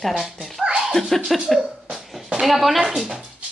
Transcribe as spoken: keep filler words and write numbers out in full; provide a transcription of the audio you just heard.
Carácter. Venga, pon aquí.